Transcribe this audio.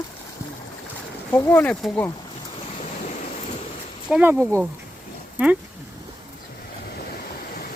보고네, 보고. 꼬마 보고. 응?